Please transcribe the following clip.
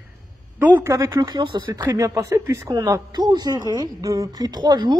Donc avec le client, ça s'est très bien passé puisqu'on a tout géré depuis 3 jours.